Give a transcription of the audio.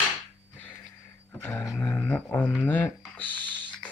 And then that one next.